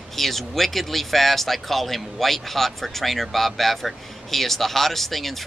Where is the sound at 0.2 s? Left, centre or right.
Centre.